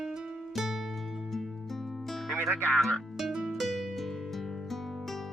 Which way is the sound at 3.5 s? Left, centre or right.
Centre.